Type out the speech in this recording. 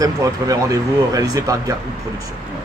Pour le premier rendez-vous réalisé par Garou Productions.